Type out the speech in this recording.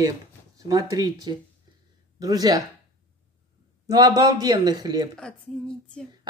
Смотрите, друзья, ну обалденный хлеб. Оцените.